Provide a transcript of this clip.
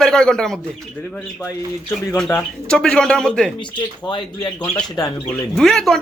কয় ঘন্টার মধ্যে? ডেলিভারি বাই 24 ঘন্টা। 24 ঘন্টার মধ্যে। মিস্টেক হয় 2-1 ঘন্টা, সেটা আমি বলে 2-1 ঘন্টা।